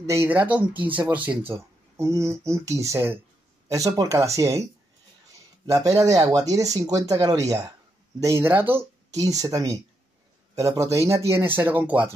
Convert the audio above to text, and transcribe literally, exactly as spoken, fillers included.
De hidratos un quince por ciento. Un, un quince por ciento. Eso por cada cien, ¿eh? La pera de agua tiene cincuenta calorías. De hidrato, quince también. Pero proteína tiene cero coma cuatro.